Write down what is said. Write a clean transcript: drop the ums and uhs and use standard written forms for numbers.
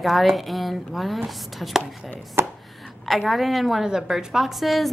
Got it in, why did I just touch my face? I got it in one of the Birchboxes.